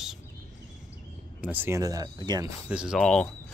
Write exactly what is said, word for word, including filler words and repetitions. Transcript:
And that's the end of that. Again, this is all